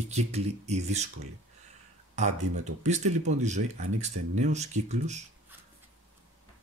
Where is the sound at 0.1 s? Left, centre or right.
Centre.